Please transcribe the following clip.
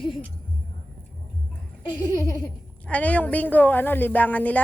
Ano yung bingo? Ano, libangan nila?